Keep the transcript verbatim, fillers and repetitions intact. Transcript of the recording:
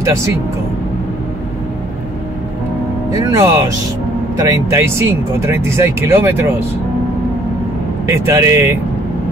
Ruta cinco. En unos treinta y cinco, treinta y seis kilómetros estaré.